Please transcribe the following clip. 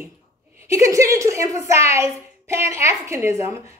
He continued to emphasize Pan-Africanism.